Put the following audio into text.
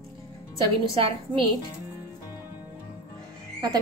चवीनुसार मीठ. आता.